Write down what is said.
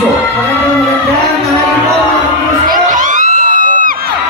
Magandang magandang tanghali po, mga kapuso.